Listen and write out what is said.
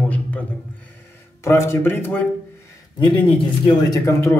Может. Поэтому правьте бритвы, не ленитесь, делайте контроль.